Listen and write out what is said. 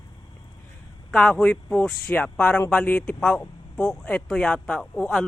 Kahoy po siya, parang baliti pa po ito yata o.